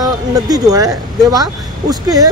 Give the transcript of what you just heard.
नदी जो है देवा, उसके